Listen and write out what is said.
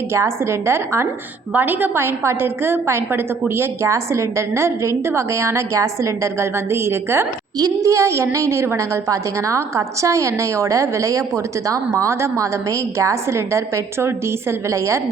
Gas cylinder and வணிக பயன்பாட்டிற்கு பயன்படுத்தக்கூடிய கேஸ் சிலிண்டர்னு ரெண்டு வகையான கேஸ் சிலிண்டர்கள் வந்து இருக்குது. இந்திய எண்ணெய் நிறுவனங்கள் பார்த்திங்கன்னா கச்சா எண்ணெயோட விலையை பொறுத்து தான் மாதம் மாதமே gas cylinder, petrol, diesel விலையை.